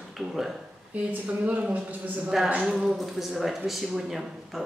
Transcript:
Структура. И эти помидоры, может быть, вызывают? Да, они могут вызывать. Вы сегодня